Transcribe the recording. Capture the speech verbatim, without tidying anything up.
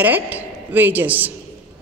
Direct wages.